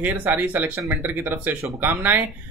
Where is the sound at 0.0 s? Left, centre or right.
Right.